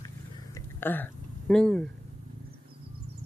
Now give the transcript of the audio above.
1